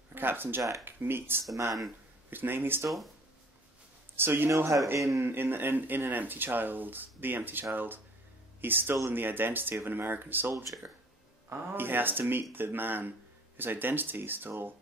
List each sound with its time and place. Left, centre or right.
0.1 s speech: right
0.6 s speech: right
0.8 s speech: right
4.2 s speech: right
4.9 s speech: right
5.2 s speech: right
11.5 s speech: right